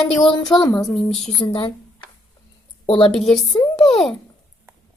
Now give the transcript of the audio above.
De yorulmuş olamaz mıyım iş yüzünden? Olabilirsin de.